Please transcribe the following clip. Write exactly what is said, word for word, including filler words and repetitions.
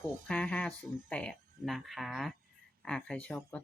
หกห้าห้าศูนย์แปดนะคะ อ่าใครชอบก็